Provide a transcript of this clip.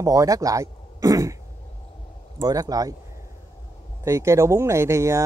Bồi đất lại. Bồi đất lại. Thì cây đậu bún này thì.